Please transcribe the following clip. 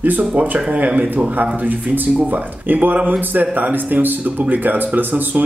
E suporte a carregamento rápido de 25 watts. Embora muitos detalhes tenham sido publicados pela Samsung,